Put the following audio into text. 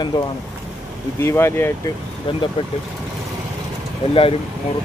എന്തോ ആണ്. ഈ ദീപാവലിയായിട്ട് ബന്ധപ്പെട്ട് എല്ലാവരും.